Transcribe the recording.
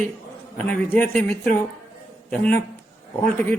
અને વિદ્યાર્થી મિત્રો, તેમને હોલ ટિકિટ.